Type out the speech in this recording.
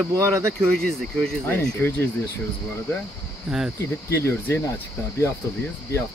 Bu arada Köyceğiz'de yaşıyor. Aynen Köyceğiz'de yaşıyoruz bu arada. Evet. Gidip geliyoruz. Yeni açık daha. Bir haftalıyız. Bir hafta.